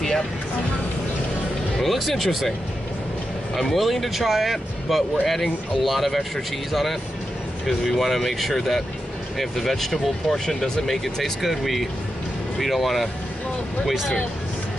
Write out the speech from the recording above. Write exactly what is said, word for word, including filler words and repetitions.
Yep. Uh-huh. It looks interesting. I'm willing to try it, but we're adding a lot of extra cheese on it because we want to make sure that if the vegetable portion doesn't make it taste good, we we don't want to Well, we're gonna waste it.